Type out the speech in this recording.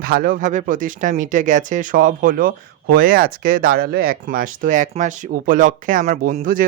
ভালোভাবে প্রতিষ্ঠা মিটে গেছে, সব হলো, হয়ে আজকে দাঁড়ালো এক মাস। তো এক মাস উপলক্ষে আমার বন্ধু।